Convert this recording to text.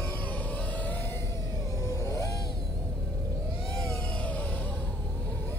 (no speech)